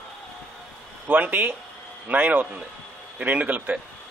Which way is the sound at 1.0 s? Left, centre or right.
Right.